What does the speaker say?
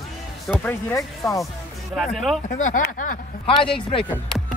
Te oprești direct sau? De la 0? Haide, X-Breaker!